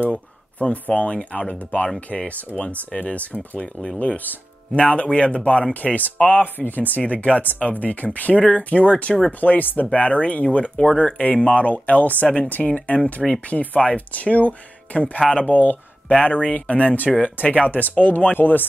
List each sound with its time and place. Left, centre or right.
0.8 s speech: left
3.5 s speech: centre
4.7 s speech: left
7.1 s speech: left
9.4 s speech: left
17.6 s speech: left